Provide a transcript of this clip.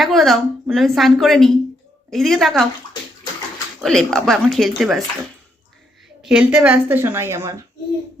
করে দাও, বলে আমি স্নান করে নিই। এইদিকে তাকাও। বলে বাবা আমার খেলতে ব্যস্ত, খেলতে ব্যস্ত শোনাই আমার।